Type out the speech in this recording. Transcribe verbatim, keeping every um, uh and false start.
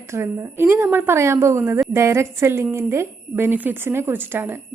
എന്ന്. ഇനി നമ്മൾ പറയാൻ പോകുന്നത് ഡയറക്റ്റ് സെല്ലിങ്ങിന്റെ ബെനിഫിറ്റ്സിനെ കുറിച്ചിട്ടാണ്.